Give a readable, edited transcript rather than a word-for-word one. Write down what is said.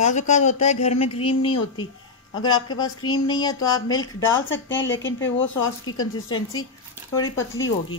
बाज़ औक़ात होता है घर में क्रीम नहीं होती, अगर आपके पास क्रीम नहीं है तो आप मिल्क डाल सकते हैं, लेकिन फिर वो सॉस की कंसिस्टेंसी थोड़ी पतली होगी।